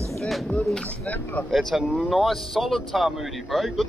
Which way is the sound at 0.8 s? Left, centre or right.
Left.